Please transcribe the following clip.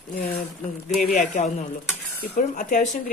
Gravy ആക്കാവുന്നുള്ളൂ. ഇപ്പോഴും അത്യാവശ്യം.